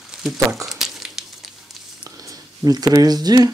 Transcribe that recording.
Итак, microSD.